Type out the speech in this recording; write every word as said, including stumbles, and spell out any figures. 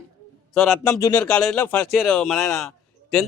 So రత్నం junior కాలేజ్లో first year మన ఆయన. టెన్త్.